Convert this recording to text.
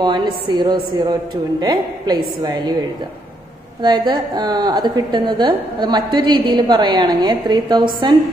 0.002-ന്റെ place value എഴുതുക. അതായത് അത് കിട്ടുന്നത്, അത് മറ്റൊരു രീതിയിൽ പറയുകയാണെങ്കിൽ 3000.